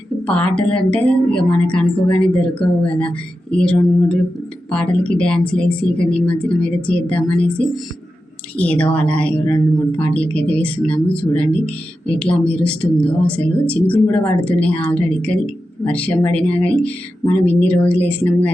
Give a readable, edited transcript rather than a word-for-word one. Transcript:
పాటలు అంటే ఇక మనకు అనుకోగానే దొరకవు కదా. ఈ 2-3 పాటలకి డ్యాన్స్లు వేసి ఇక నిమజ్జనం ఏదో చేద్దామనేసి ఏదో అలా 2-3 పాటలకి అయితే వేస్తున్నాము. చూడండి ఎట్లా మెరుస్తుందో అసలు. చినుకులు కూడా పడుతున్నాయి ఆల్రెడీ. కానీ వర్షం పడినా కానీ మనం ఎన్ని రోజులు వేసినాము.